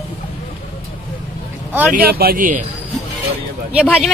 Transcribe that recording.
और जो ये भाजी है, ये भाजी में।